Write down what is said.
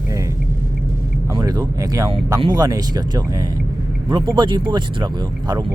예. 아무래도 예, 그냥 막무가내식이었죠. 예. 물론 뽑아주긴 뽑아주더라고요. 바로.